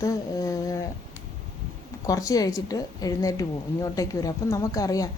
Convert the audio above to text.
കുറച്ച് കഴിച്ചിട്ട് എഴുന്നേറ്റ് പോകും, ഇങ്ങോട്ടേക്ക് വരും. അപ്പം നമുക്കറിയാം.